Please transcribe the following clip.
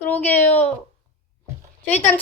그러게요. 저 일단.